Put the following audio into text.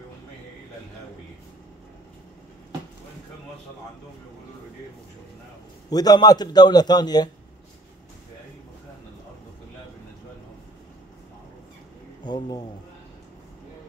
بأمه إلى الهاوية. وإن كان وصل عندهم يقولوا له ليه وشفناه. وإذا مات بدولة ثانية؟ في أي مكان، الأرض كلها بالنسبة لهم معروف. الله.